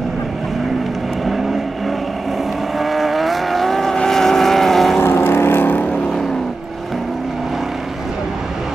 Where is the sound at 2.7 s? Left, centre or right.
Centre.